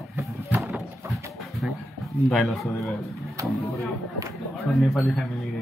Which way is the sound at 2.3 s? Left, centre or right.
Centre.